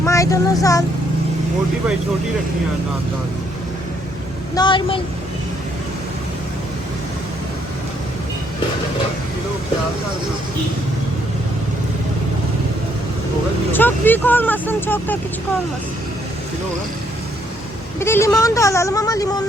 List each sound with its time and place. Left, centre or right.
0.0 s child singing: centre
4.5 s speech: centre
13.7 s speech: centre
18.0 s speech: centre